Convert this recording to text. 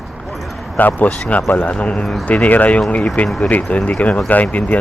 Tapos nga pala, nung tinira yung ipin ko rito, hindi kami magkaintindihan.